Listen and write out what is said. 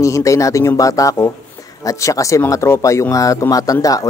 Hinihintay natin yung bata ko at siya kasi mga tropa yung tumatanda o